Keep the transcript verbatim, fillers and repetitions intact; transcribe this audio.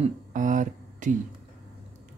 R T.